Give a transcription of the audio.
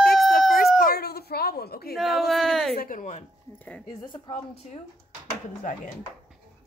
Fixed the first part of the problem. Okay, No now let's look at the way. second one. Okay. Is this a problem too? Let me put this back in.